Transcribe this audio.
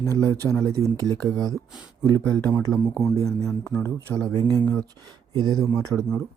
Channel అయితే వీనికి లెక్క కాదు. ఉల్లిపాయలు టమాటాలు అమ్ముకోండి అని అంటున్నాడు. చాలా వ్యంగ్యంగా ఏదేదో మాట్లాడుతున్నాడు.